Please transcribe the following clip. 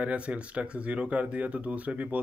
Sales tax zero कर दिया, तो दूसरे भी बहुत।